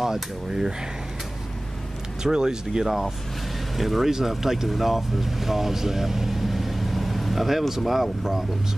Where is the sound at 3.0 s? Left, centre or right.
Centre.